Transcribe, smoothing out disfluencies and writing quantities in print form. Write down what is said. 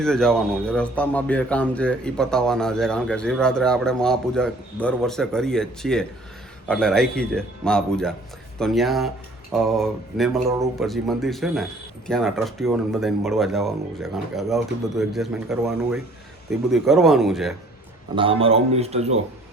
જવાનું છે. રસ્તામાં બે કામ છે એ પતાવવાના છે, કારણ કે શિવરાત્રે આપણે મહાપૂજા દર વર્ષે કરીએ જ છીએ, એટલે રાખી છે મહાપૂજા. તો ત્યાં નિર્મલ રોડ ઉપર જે મંદિર છે ને, ત્યાંના ટ્રસ્ટીઓને બધાને મળવા જવાનું છે, કારણ કે અગાઉથી બધું એડજસ્ટમેન્ટ કરવાનું હોય તો એ બધું કરવાનું છે. અને અમારા હોમ મિનિસ્ટર જો.